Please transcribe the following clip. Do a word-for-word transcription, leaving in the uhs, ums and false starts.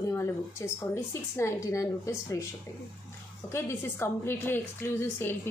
వాళ్ళు book చేసుకోండి. Six ninety nine rupees free shipping. Okay, this is completely exclusive sale.